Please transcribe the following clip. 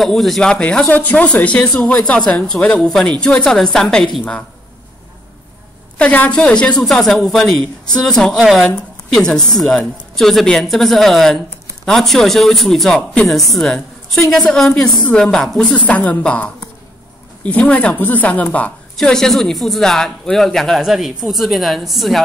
无子细胞培育，他说秋水仙素会造成所谓的无分离，就会造成三倍体吗？大家秋水仙素造成无分离，是不是从2N 变成4N？就是这边，这边是2N，然后秋水仙素一处理之后变成4N，所以应该是2N 变4N 吧，不是3N 吧？以题目来讲，不是3N 吧？秋水仙素你复制啊，我有两个染色体，复制变成四条。